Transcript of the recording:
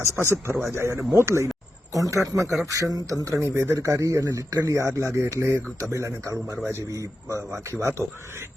આસપાસ જ ફરવા જાય અને મોત લઈને. કોન્ટ્રાક્ટમાં કરપ્શન, તંત્રની બેદરકારી અને લિટરલી આગ લાગે એટલે તબેલાને તાળું મારવા જેવી આખી વાતો.